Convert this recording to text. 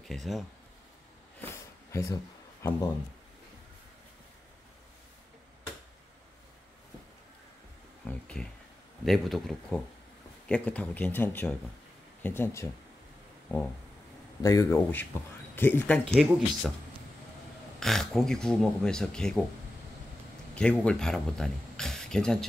이렇게 해서 한번 이렇게 내부도 그렇고 깨끗하고 괜찮죠? 이거 괜찮죠? 나 여기 오고 싶어. 일단 계곡이 있어. 고기 구워 먹으면서 계곡을 바라보다니. 괜찮죠?